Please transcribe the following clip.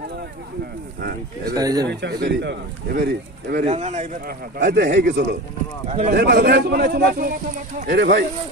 হ্যাঁ, এবারে এবারে এবারে এই তো হয়ে গেছিল। এরে ভাই।